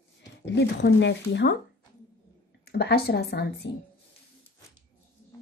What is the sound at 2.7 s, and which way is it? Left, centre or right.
Speech, left.